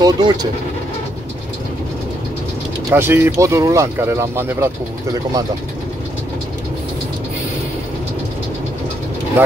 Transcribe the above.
O duce. Ca și podul rulant care l-am manevrat cu telecomanda.